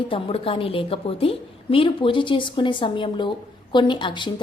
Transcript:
తమ్ముడు కానీ లేకపోతే మీరు పూజ చేసుకునే సమయంలో కొన్ని అక్షింతలు.